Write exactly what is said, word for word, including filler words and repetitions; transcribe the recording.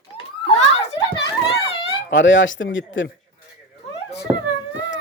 Ya sıra bende. Arayı açtım gittim. Sıra bende.